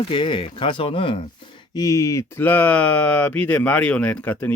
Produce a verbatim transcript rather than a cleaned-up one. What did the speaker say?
가서는 이 들라비데 마리오넷 같은.